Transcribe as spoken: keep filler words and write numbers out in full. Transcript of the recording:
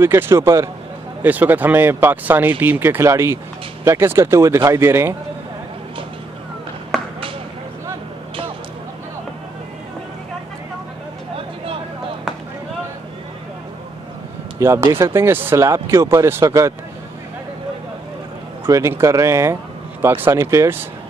Wickets के ऊपर इस वक्त हमें पाकिस्तानी टीम के खिलाड़ी प्रैक्टिस करते हुए दिखाई दे रहे हैं। ये आप देख सकते हैं कि स्लैब के ऊपर इस वक्त ट्रेनिंग कर रहे हैं पाकिस्तानी प्लेयर्स।